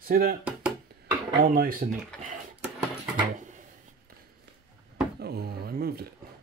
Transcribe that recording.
See that? All nice and neat. Oh, I moved it.